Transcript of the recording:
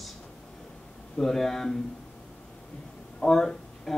But our